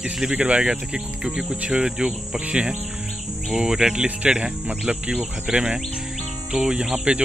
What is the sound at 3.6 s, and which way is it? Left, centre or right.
Insect, centre.